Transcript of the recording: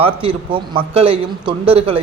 பார்த்திருப்போம். மக்களையும் தொண்டர்களையும்.